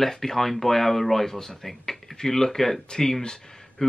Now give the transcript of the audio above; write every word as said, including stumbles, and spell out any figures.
Left behind by our rivals, I think. If you look at teams who